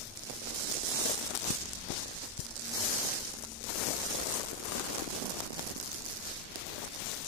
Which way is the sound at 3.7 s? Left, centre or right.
Left.